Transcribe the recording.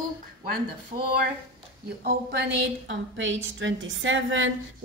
Book 1 to 4. You open it on page 27.